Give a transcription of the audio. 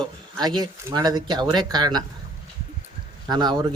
ಹಾಗೆ ಮಾಡೋದಕ್ಕೆ ಅವರೇ ಕಾರಣ. ನಾನು ಅವ್ರಿಗೆ.